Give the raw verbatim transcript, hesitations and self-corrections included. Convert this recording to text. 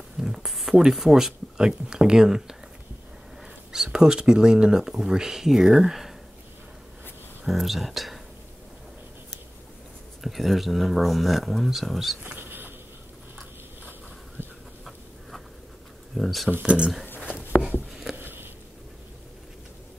forty-four, again, supposed to be leaning up over here. Where is that? Okay, there's the number on that one. So I was doing something.